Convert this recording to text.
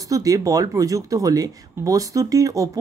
বস্তুতে বল প্রযুক্ত হলে বস্তুটির ওপর।